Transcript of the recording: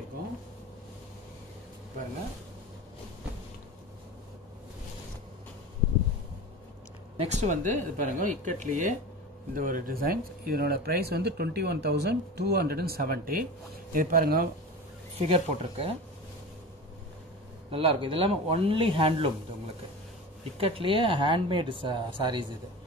இருக்கும் பாருங்க. நெக்ஸ்ட் வந்து இது பாருங்க, இக்கட்லேயே இந்த ஒரு டிசைன்ஸ். இதனோட ப்ரைஸ் வந்து 21,270. இது பாருங்க, ஃபிகர் போட்டிருக்கு, நல்லா இருக்கும். இது எல்லாமே ஒன்லி ஹேண்ட்லூம். இது உங்களுக்கு இக்கட்லேயே ஹேண்ட்மேடு சாரீஸ் இது.